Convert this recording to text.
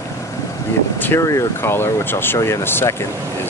The interior color, which I'll show you in a second, is